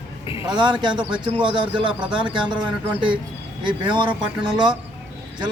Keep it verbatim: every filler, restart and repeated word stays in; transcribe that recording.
ప్రధాన కేంద్రం, పశ్చిమ గోదావరి జిల్లా ప్రధాన కేంద్రమైనటువంటి ఈ భీమవరం పట్టణంలో.